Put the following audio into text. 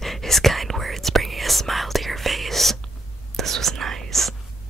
His kind words bringing a smile to your face. This was nice.